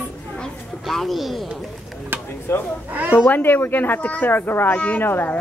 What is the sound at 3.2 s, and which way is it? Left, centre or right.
Speech, left.